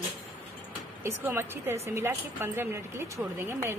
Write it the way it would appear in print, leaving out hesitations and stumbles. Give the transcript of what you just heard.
इसको हम अच्छी तरह से मिला के 15 मिनट के लिए छोड़ देंगे।